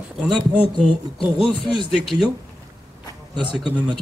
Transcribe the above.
On apprend qu'on refuse des clients. Ça, c'est quand même un